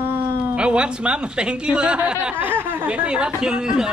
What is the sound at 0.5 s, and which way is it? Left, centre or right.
Speech, right.